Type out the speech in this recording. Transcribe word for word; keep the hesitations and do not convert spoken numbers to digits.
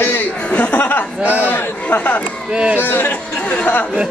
Eight, nine, ten.